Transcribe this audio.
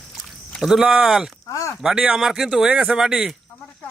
দুলাল, বাড়ি আমার কিন্তু হয়ে গেছে বাড়ি।